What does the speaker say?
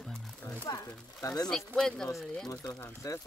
Tal vez nuestros ancestros.